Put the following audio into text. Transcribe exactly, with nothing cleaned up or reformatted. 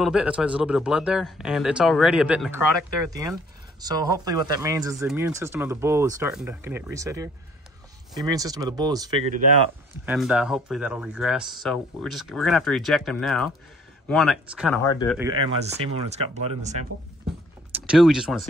Little bit, that's why there's a little bit of blood there, and it's already a bit necrotic there at the end. So hopefully what that means is the immune system of the bull is starting to, can I hit reset here? The immune system of the bull has figured it out, and uh, hopefully that'll regress. So we're just, we're gonna have to reject him now. One, it's kind of hard to analyze the semen when it's got blood in the sample. Two, we just want to see.